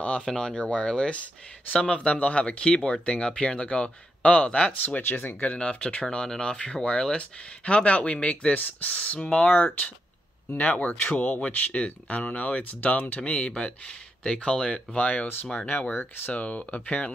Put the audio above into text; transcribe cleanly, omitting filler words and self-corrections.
Off and on your wireless. Some of them, they'll have a keyboard thing up here and they'll go, oh, that switch isn't good enough to turn on and off your wireless. How about we make this smart network tool, which is, I don't know, it's dumb to me, but they call it Vaio Smart Network. So apparently